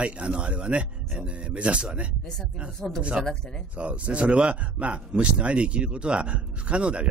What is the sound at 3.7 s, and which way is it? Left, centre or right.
Speech, right.